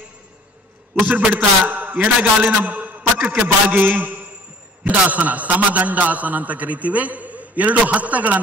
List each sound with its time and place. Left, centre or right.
1.0 s a man's voice: right